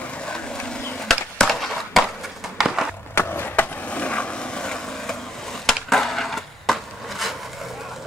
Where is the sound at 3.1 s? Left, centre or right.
Left.